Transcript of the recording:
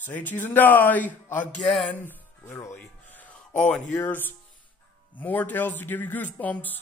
Say cheese and die again, literally. Oh, and here's more tales to give you goosebumps.